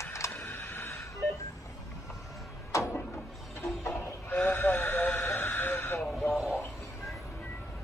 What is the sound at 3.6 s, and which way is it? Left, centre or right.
Music, left.